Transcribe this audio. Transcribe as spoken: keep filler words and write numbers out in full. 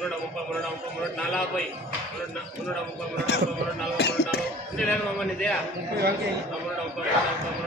మున్నూట ముప్పై, మున్నూట ముప్పై, మున్నూట నలభై, మున్నూట మున్నూట ముప్పై, మున్నూట ముప్పై, మున్నూట నలభై, మున్నూట నలభై. ఉంది లేదు మమ్మ ఇదే. మున్నూట ముప్పై, మున్నూట ముప్పై.